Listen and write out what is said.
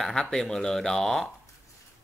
HTML đó.